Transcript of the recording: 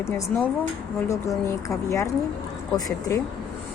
Знову в улюбленій кав'ярні Кофі 3.